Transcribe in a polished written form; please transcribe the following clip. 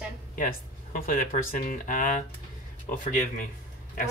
Yes, hopefully that person will forgive me.